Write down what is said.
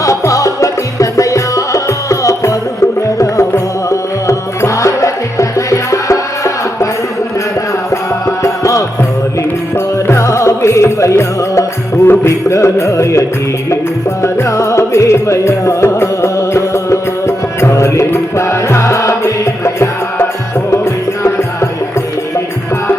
పార్వతి తనయా పరుగున రావా. పార్వతి తనయా పరుగున రావా. పాలింపరావేమయా ఓ విఘ్నరాయ దీవింపరావేమయా. పాలింపరావేమయా ఓ విఘ్నరాయ.